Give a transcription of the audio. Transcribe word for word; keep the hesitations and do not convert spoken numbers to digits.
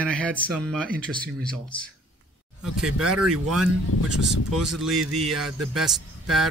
And I had some uh, interesting results. Okay, battery one, which was supposedly the, uh, the best battery.